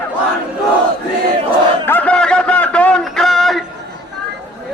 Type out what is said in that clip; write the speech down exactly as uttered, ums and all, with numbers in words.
Gaza, Gaza, don't cry.